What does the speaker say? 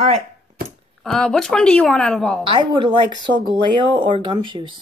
All right. Which one do you want out of all of them? I would like Solgaleo or Gumshoos.